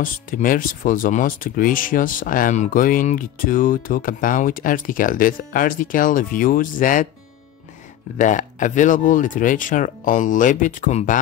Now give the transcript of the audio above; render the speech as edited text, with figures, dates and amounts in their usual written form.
Most merciful, the most gracious. I am going to talk about article. This article views that the available literature on lipid compounds.